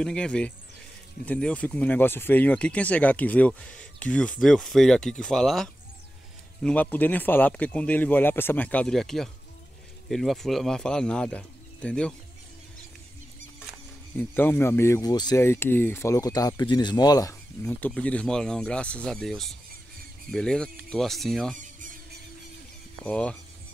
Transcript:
Ninguém vê. Entendeu? Fica um negócio feinho aqui. Quem chegar aqui ver o feio aqui que falar, não vai poder nem falar, porque quando ele vai olhar para essa mercadoria aqui, ó, ele não vai falar nada, entendeu? Então, meu amigo, você aí que falou que eu tava pedindo esmola, não tô pedindo esmola não, graças a Deus. Beleza? Tô assim, ó. Ó.